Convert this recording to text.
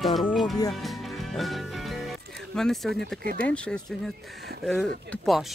Здоров'я. У мене сьогодні такий день, що я сьогодні тупа.